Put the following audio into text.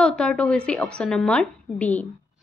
উত্তৰটো হৈছে option number D.